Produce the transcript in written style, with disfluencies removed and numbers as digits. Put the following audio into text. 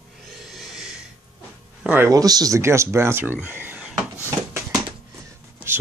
All right, well, this is the guest bathroom. So